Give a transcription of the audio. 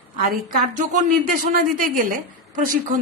আর এই কার্যকর নির্দেশনা দিতে গেলে প্রশিক্ষণ।